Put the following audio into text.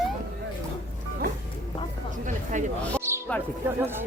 중간에 가야겠다.